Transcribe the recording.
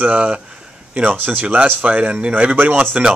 Since your last fight, and everybody wants to know.